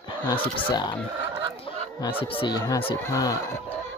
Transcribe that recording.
53 54 55.